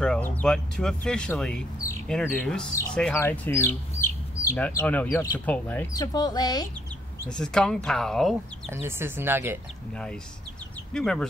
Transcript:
But to officially introduce, say hi to, oh no, you have Chipotle. Chipotle. This is Kung Pao. And this is Nugget. Nice. New members.